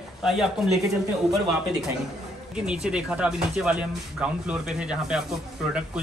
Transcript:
तो आइए आपको हम लेके चलते हैं ऊपर, वहाँ पे दिखाएंगे। कि नीचे देखा था, अभी नीचे वाले हम ग्राउंड फ्लोर पे थे जहाँ पे आपको प्रोडक्ट कुछ।